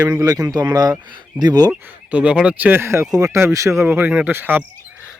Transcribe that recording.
ভিটামিনগুলো কিন্তু আমরা দিব। তো ব্যাপার হচ্ছে খুব একটা বিস্ময়কর ব্যাপার, এখানে একটা সাপ।